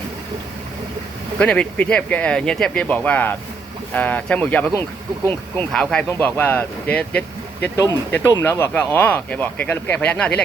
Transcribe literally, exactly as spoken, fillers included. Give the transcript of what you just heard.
ก็เนี่ยพี่พี่เทพแกเอ่อเฮียเทพแกบอกว่าเอ่อช่างหมึกยาวไปกุ้งกุ้งกุ้งกุ้งขาวใครผมบอกว่าเจ๊เจ๊เจ๊ตุ้มเจ๊ตุ้มเนาะบอกว่าอ๋อแกบอกแกก็แกพยักหน้าที่แรก.